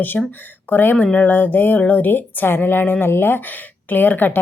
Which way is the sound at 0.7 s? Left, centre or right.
Left.